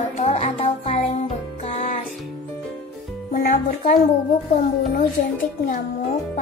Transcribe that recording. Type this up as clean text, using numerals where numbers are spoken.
Botol atau kaleng bekas. Menaburkan bubuk pembunuh jentik nyamuk.